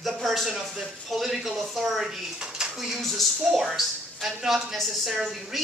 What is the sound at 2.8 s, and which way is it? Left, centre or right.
Speech, centre.